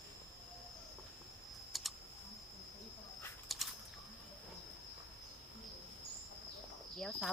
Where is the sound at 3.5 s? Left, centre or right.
Centre.